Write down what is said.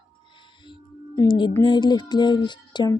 ಇದನ್ನ ಇಲ್ಲಿ ಪ್ಲೇ.